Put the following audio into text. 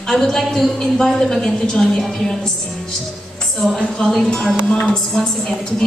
I would like to invite them again to join me up here on the stage. So I'm calling our moms once again to be